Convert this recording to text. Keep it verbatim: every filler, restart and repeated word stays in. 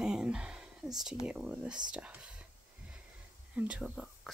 Plan is to get all of this stuff into a box.